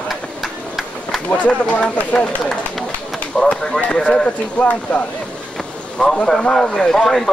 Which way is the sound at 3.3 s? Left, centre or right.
Centre.